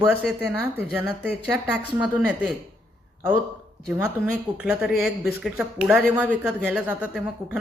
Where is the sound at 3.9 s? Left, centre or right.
Centre.